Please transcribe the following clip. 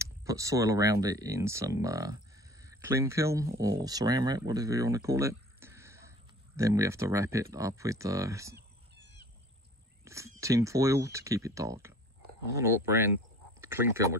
Put soil around it in some cling film or saran wrap, whatever you want to call it. Then we have to wrap it up with tin foil to keep it dark. I don't know what brand cling film I